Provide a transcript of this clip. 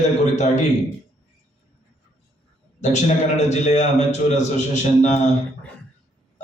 ಕುರಿತಾಗಿ ದಕ್ಷಿಣ ಕನ್ನಡ ಜಿಲ್ಲೆಯ ಅಮೆಚೂರ್ ಅಸೋಸಿಯೇಷನ್ನ.